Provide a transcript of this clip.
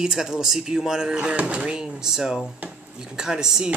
It's got the little CPU monitor there in green, so you can kind of see.